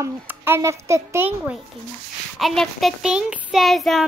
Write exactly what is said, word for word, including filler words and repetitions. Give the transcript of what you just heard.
Um, and if the thing, wait, and if the thing says, um,